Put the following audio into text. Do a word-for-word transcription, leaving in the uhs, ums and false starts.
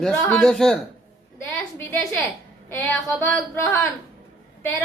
দেশ বিদেশের দেশ বিদেশে এ, খবর গ্রহণ।